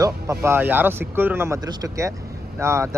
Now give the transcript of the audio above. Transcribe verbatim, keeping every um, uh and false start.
ಪಾಪ ಯಾರೋ ಸಿಕ್ಕಿದ್ರು ನಮ್ಮ ಅದೃಷ್ಟಕ್ಕೆ. ಆ,